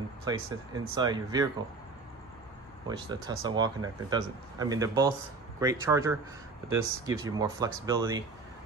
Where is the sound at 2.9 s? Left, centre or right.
Centre.